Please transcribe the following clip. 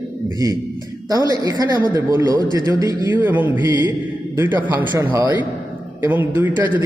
V. তাহলে এখানে আমাদের বললো যে যদি ইউ এবং ভি দুইটা ফাংশন হয় এবং দুইটা যদি